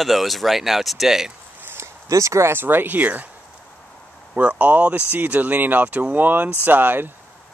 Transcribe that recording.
Of those right now today. This grass right here, where all the seeds are leaning off to one side,